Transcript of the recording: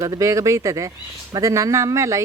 ಅದು ಬೇಗ ಬೇಯ್ತದೆ. ಮತ್ತು ನನ್ನ ಅಮ್ಮ ಎಲ್ಲ.